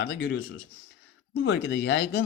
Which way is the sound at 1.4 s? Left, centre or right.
Left.